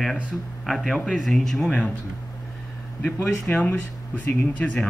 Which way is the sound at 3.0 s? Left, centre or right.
Centre.